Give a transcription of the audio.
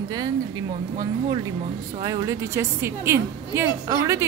Then lemon, one whole lemon. So I already zested in. Yeah, I already.